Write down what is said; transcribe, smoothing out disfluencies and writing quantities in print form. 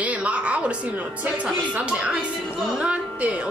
Damn, I would have seen it on TikTok or something. I ain't seen nothing.